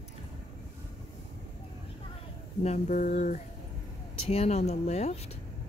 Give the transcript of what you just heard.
Number 10 on the left.